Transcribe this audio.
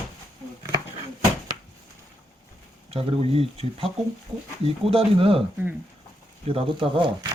자, 그리고 이 꼬다리는 이렇게 놔뒀다가.